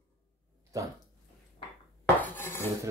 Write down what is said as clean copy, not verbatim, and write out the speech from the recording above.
Done. Move it to the